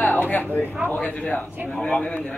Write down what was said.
OK，就这样，没问题。